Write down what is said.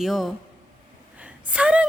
사랑.